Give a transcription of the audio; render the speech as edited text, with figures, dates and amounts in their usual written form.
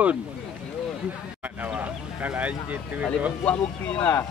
Kalau lain gitu. Kali buah bukti lah.